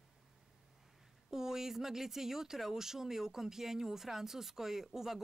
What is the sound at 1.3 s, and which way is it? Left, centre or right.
Speech, centre.